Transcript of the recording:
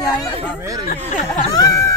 A ver.